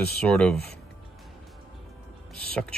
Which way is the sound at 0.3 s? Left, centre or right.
Centre.